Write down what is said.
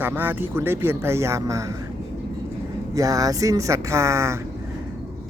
สามารถที่คุณได้เพียรพยายามมา อย่าสิ้นศรัทธา